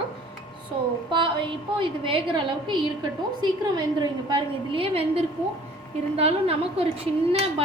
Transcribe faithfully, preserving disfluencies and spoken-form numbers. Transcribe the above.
So பா இப்போது இது வேகிற அளவுக்கு இருக்கட்டும், சீக்கிரம் வெந்துடும். இங்கே பாருங்கள், இதுலேயே வெந்திருக்கும். இருந்தாலும் நமக்கு ஒரு சின்ன.